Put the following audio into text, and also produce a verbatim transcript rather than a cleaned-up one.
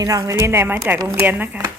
น้องณลินได้มาจากโรงเรียนนะคะ